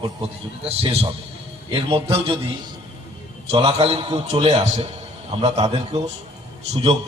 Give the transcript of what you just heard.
প্রতিযোগিতা শেষ হবে। এর মধ্যেও যদি চলাকালীন কেউ চলে আসে, আমরা তাদেরকেও সুযোগ।